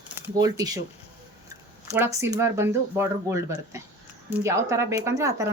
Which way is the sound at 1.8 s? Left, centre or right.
Centre.